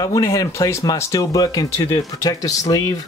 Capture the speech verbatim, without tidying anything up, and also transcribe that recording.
I went ahead and placed my steelbook into the protective sleeve.